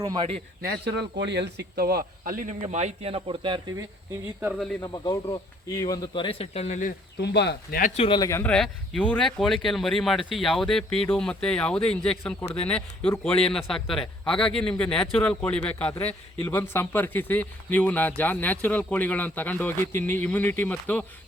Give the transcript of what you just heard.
ಮಾಡಿ ನ್ಯಾಚುರಲ್ ಕೋಳಿ ಎಲ್ಲಿ ಸಿಗ್ತಾವೋ ಅಲ್ಲಿ ನಿಮಗೆ ಮಾಹಿತಿಯನ್ನು ಕೊಡ್ತಾ ಇರ್ತೀವಿ. ನೀವು ಈ ಥರದಲ್ಲಿ ನಮ್ಮ ಗೌಡ್ರು ಈ ಒಂದು ತೊರೆ ಸೆಟ್ಟಲ್ನಲ್ಲಿ ತುಂಬ ನ್ಯಾಚುರಲ್ ಆಗಿ, ಅಂದರೆ ಇವರೇ ಕೋಳಿ ಕೈಲಿ ಮರಿ ಮಾಡಿಸಿ ಯಾವುದೇ ಪೀಡು ಮತ್ತು ಯಾವುದೇ ಇಂಜೆಕ್ಷನ್ ಕೊಡ್ದೇನೆ ಇವರು ಕೋಳಿಯನ್ನು ಸಾಕ್ತಾರೆ. ಹಾಗಾಗಿ ನಿಮಗೆ ನ್ಯಾಚುರಲ್ ಕೋಳಿ ಬೇಕಾದರೆ ಇಲ್ಲಿ ಬಂದು ಸಂಪರ್ಕಿಸಿ. ನೀವು ನ್ಯಾಚುರಲ್ ಕೋಳಿಗಳನ್ನು ತಗೊಂಡೋಗಿ ತಿನ್ನಿ. ಇಮ್ಯುನಿಟಿ ಮತ್ತು